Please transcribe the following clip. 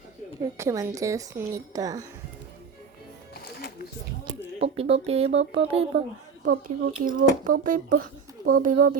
이렇게 만들었습니다. 뽀삐 뽀삐 뽀삐 뽀삐 뽀삐 뽀삐 뽀삐 뽀삐 뽀삐.